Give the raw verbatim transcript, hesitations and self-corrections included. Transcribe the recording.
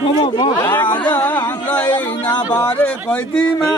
आज हामीलाई नपारे कैदीमा।